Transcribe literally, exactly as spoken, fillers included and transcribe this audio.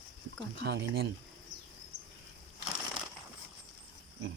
ค่อนข้างที่แน่น อืม